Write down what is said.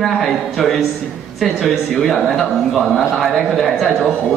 咧係最少，即係最少人咧，得五個人啦。但係咧，佢哋係真係做咗好。